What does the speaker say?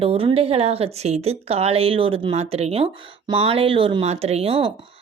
உருண்டைகளாக செய்து காலையில் ஒரு மாத்திரையும் மாலையில் ஒரு மாத்திரையும்.